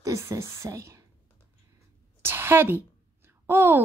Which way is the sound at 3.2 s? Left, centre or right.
Right.